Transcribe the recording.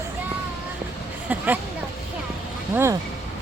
응.